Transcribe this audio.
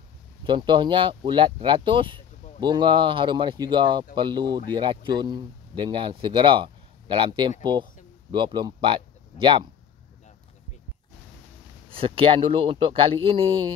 Contohnya ulat ratus, bunga harum manis juga perlu diracun dengan segera dalam tempoh 24 jam. Sekian dulu untuk kali ini.